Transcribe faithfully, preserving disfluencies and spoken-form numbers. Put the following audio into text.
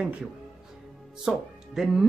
Thank you. So the.